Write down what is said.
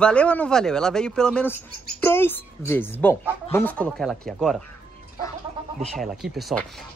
Valeu ou não valeu? Ela veio pelo menos 3 vezes. Bom, vamos colocar ela aqui agora. Deixar ela aqui, pessoal.